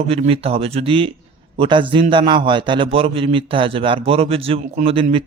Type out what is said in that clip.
পীর মিথ্যা হবে। যদি ওটা জিন্দা না হয় তাহলে বড় পীর মিথ্যা হয়ে যাবে। আর বড় পীর কোনোদিন মিথ্যা।